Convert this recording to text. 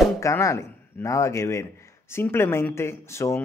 Canales, nada que ver. Simplemente son